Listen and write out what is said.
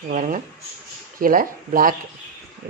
இங்கே பாருங்க, கீழே பிளாக்.